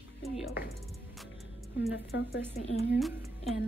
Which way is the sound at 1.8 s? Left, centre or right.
Centre.